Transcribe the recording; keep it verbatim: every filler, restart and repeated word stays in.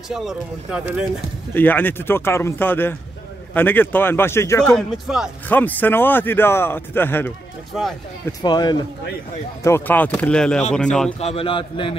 ان شاء الله الريمونتادا لنا. يعني تتوقع ريمونتادا؟ أنا قلت طبعا بشجعكم متفائل. خمس سنوات إذا تتاهلوا. متفائل. متفائل. توقعاتك الليلة يا أبو ريناد؟ مقابلات لين.